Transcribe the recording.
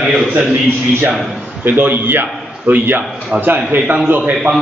也有正力趋向，所以都一样，都一样啊。这样也可以当做可以帮。